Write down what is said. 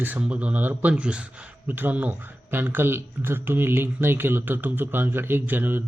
डिसेंबर 2025. मित्रांनो, pan card जर तुम्ही लिंक नाही केलं तर तुमचं पॅन कार्ड 1 जानेवारी.